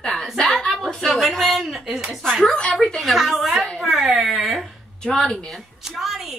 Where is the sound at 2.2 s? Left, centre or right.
Centre.